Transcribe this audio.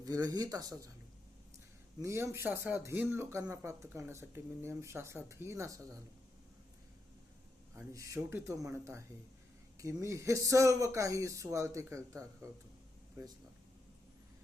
विरहित असा झालो. नियमशास्त्राधीन लोकांना प्राप्त करण्यासाठी मी नियमशास्त्राधीन असा झालो. आणि शेवटी तो म्हणत आहे की मी हे सर्व काही सुवार्तेकरता करतो. Praise Lord.